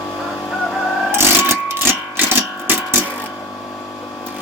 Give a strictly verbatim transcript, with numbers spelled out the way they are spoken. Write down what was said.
(no speech)